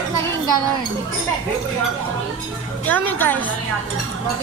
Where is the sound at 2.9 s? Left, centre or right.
Centre.